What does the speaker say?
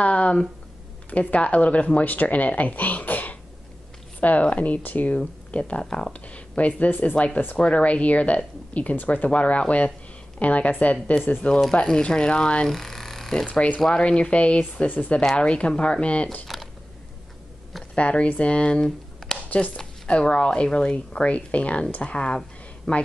It's got a little bit of moisture in it, I think. So I need to get that out. Anyways, this is like the squirter right here that you can squirt the water out with. And like I said, this is the little button you turn it on and it sprays water in your face. This is the battery compartment. Batteries in. Just overall a really great fan to have. My